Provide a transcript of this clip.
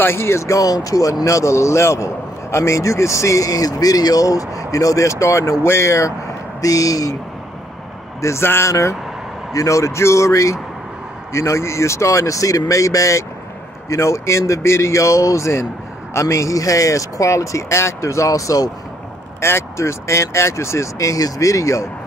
Like he has gone to another level. I mean, you can see it in his videos. You know, they're starting to wear the designer, you know, the jewelry. You know, you're starting to see the Maybach, you know, in the videos. And I mean, he has quality actors also, actors and actresses in his video.